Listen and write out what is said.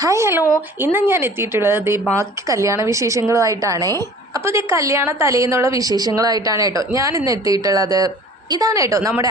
Hi hello, ഇന്ന് ഞാൻ എത്തിയിട്ടുള്ളത് ബാക്കി കല്യാണ വിശേഷങ്ങളുമായിട്ടാണേ. അപ്പോൾ ഇത് കല്യാണ തലേന്നുള്ള വിശേഷങ്ങളായിട്ടാണ് കേട്ടോ ഞാൻ ഇന്ന് എത്തിയിട്ടുള്ളത്. ഇതാണ് കേട്ടോ നമ്മുടെ